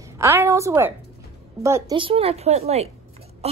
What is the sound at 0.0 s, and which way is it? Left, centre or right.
A woman's voice, centre.